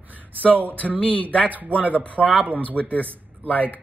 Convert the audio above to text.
So to me, that's one of the problems with this, like,